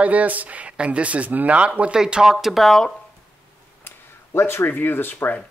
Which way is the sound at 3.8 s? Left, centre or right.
Left.